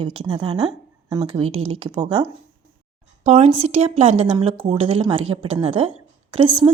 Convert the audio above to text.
ലഭിക്കുന്നതാണ്. നമുക്ക് വീഡിയോയിലേക്ക് പോകാം. പോയിൻസെറ്റിയ പ്ലാന്റ് നമ്മൾ കൂടുതലും അറിയപ്പെടുന്നത് ക്രിസ്മസ്.